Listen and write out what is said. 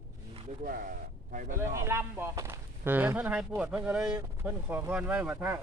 นึกว่าไทยบ้านนอก ให้ลำบ่ เพิ่นหายปวด เพิ่นก็เลย เพิ่นขอพรไว้ว่าถ้า